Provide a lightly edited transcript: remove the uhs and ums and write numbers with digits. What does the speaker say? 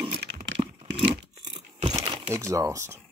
Exhaust.